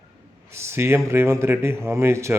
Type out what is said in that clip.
CM Revanth Reddy హామీ ఇచ్చారు.